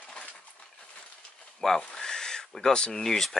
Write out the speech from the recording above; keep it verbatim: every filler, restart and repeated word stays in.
Well, we got some newspapers.